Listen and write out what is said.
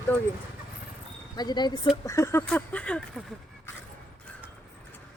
दोघी माझी नाही दिसत.